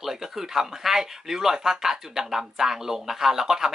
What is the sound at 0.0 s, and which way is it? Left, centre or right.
Speech, centre.